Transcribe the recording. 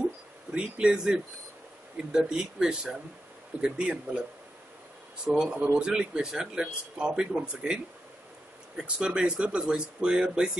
replace it in that equation to get the envelope. So our original equation, let's copy it once again. X square by a square plus y square by c.